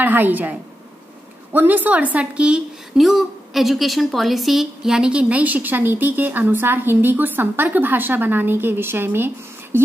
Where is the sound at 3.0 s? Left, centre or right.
Centre.